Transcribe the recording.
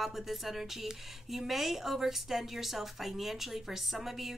With this energy, you may overextend yourself financially for some of you.